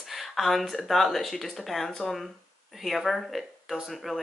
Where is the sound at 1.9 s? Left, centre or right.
Centre.